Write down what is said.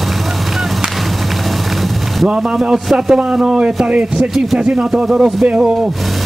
No a máme odstartováno, je tady třetí vteřina tohoto rozběhu.